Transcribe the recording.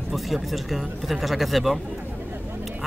Włoskiego piosenkarza Gazebo.